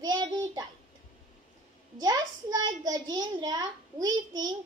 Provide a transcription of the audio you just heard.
Very tight. Just like Gajendra, we think